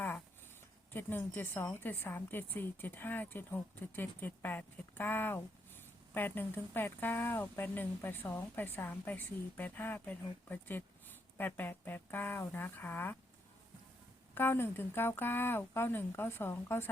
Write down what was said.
71 72 73 74 75 76 77 78 79 81ถึง89 81 82 83 84 85 86 87 88 89 นะคะ 91ถึง99 91 92 93